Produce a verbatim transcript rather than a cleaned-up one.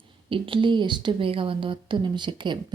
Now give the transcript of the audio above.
ಇಡ್ಲಿ ಎಷ್ಟು ಬೇಗ ಒಂದು ಹತ್ತು ನಿಮಿಷಕ್ಕೆ.